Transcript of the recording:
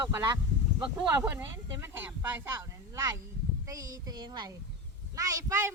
กะลักบักทั่วเพิ่นเห็นแต่มันแหบไปเช้านั่นไล่ตีตัวเองไล่ ไล่ไป